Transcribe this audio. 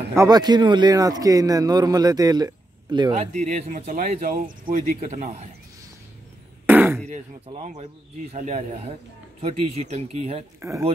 अब बाकी नु लेना के इन नॉर्मल तेल ले। आधी रेस में चलाए जाओ, कोई दिक्कत ना है। आधी रेस में चलाओ भाई जी सा ले रहा है, छोटी सी टंकी है।